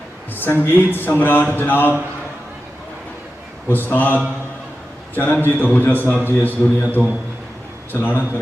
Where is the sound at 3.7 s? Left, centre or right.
Left.